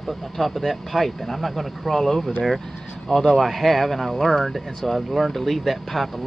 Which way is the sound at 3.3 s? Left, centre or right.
Centre.